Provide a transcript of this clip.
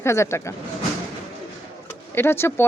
1000 টাকা। এটা হচ্ছে।